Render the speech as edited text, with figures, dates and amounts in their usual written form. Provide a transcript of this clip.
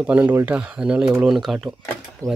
12 வோல்ட்டா, அதனால் எவ்வளோன்னு காட்டும்.